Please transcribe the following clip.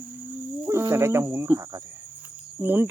อุ้ย จั่งใดจะหมุนคักอะแท้ หมุน